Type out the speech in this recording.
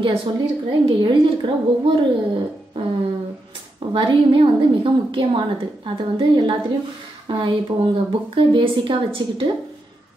இங்கே சொல்லியிருக்கிற, இங்கே எழுதியிருக்கிற ஒவ்வொரு வரியுமே வந்து மிக முக்கியமானது. அதை வந்து எல்லாத்துலேயும் இப்போ உங்கள் புக்கை பேசிக்காக வச்சுக்கிட்டு.